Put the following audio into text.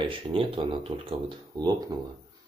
Еще нету, она только вот лопнула.